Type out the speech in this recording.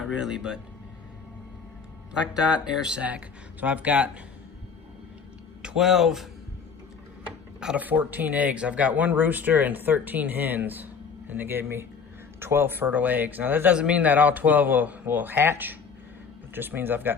Not really, but black dot airsac. So I've got 12 out of 14 eggs. I've got one rooster and 13 hens, and they gave me 12 fertile eggs. Now that doesn't mean that all 12 will hatch. It just means I've got